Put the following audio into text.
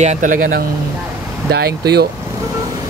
Yan talaga ng daing tuyo.